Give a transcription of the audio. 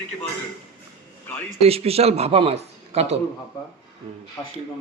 Special ভাপা মাছ কাতল। ভাপা, খাসির।